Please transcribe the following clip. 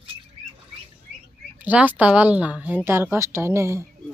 রাস্তা ভালো না, হেন তার কষ্ট হয় না।